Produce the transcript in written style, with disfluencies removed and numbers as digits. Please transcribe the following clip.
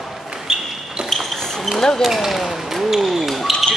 Slogan. Ooh.